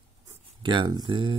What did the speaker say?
Geldi.